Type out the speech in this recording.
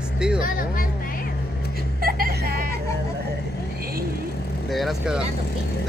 Vestido. Solo falta eso. De veras que.